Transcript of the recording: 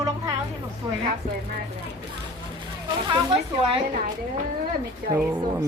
รองเท้าที่หนูสวยไหม สวยมากเลย รองเท้าก็สวย หลายๆเด้อแม่จอย โอ้